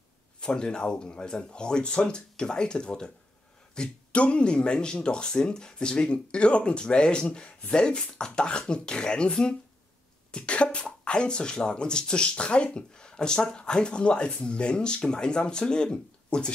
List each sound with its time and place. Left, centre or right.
0.4 s speech: centre